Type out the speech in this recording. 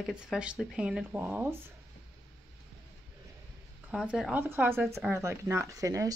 It's freshly painted walls. Closet. All the closets are like not finished.